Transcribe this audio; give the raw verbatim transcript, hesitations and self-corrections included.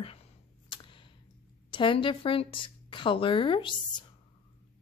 ten different colors.